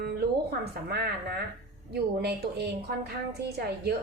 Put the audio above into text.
รู้ความสามารถนะ อยู่ในตัวเองค่อนข้างที่จะเยอะ